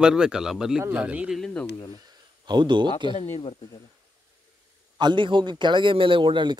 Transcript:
ಬರಬೇಕಲ್ಲ, ಬರ್ಲಿಕ್ಕೆ ಜಾಗ ಇಲ್ಲ. ನೀರು ಇಲ್ಲಿಂದ ಹೋಗುದಲ್ಲ. ಹೌದು, ಆ ಕಡೆ ನೀರು ಬರ್ತದಲ್ಲ. ಅಲ್ಲಿಗೆ ಹೋಗಿ ಕೆಳಗೆ ಮೇಲೆ ಓಡಾಡ್ಲಿಕ್ಕೆ.